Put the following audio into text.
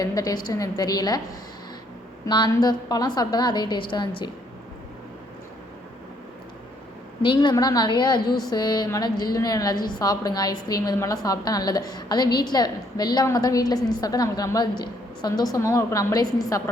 எந்த டேஸ்ட்டுன்னு எனக்கு தெரியல. நான் அந்த பழம் சாப்பிட்டா தான் அதே டேஸ்ட்டாக இருந்துச்சு. நீங்களும் இது மாதிரிலாம் நிறையா ஜூஸு இது மாதிரிலாம் ஜில்லுன்னு ஏதாச்சும் சாப்பிடுங்க. ஐஸ்கிரீம் இது மாதிரிலாம் சாப்பிட்டா நல்லது. அதே வீட்டில் வெளில வாங்கிறத வீட்டில் செஞ்சு சாப்பிட்டா நமக்கு ரொம்ப சந்தோஷமாகவும் இருக்கும். நம்மளே செஞ்சு சாப்பிட்றோம்.